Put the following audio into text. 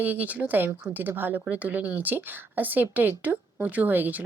লেগে গেছিলো, তাই আমি খুন্তিতে ভালো করে তুলে নিয়েছি আর শেপটা একটু উঁচু হয়ে গেছিলো।